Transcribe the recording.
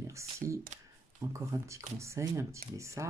Merci. Encore un petit conseil, un petit message.